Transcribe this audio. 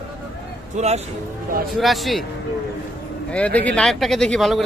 84। 84। দেখি নায়কটাকে দেখি ভালো করে।